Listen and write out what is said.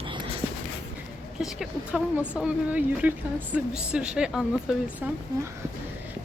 Keşke utanmasam ve böyle yürürken size bir sürü şey anlatabilsem ama.